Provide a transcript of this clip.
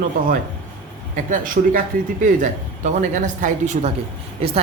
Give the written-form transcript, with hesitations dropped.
হয়, একটা সঠিক আকৃতি পেয়ে যায়, তখন এখানে স্থায়ী টিস্যু থাকে। স্থায়ী।